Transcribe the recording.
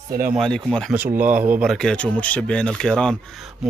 السلام عليكم ورحمة الله وبركاته متتبعينا الكرام.